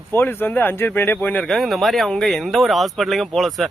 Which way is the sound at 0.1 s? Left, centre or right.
Left.